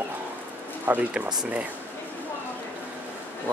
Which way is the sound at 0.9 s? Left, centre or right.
Right.